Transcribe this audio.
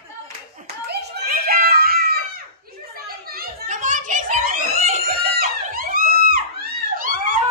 Come on, Jason!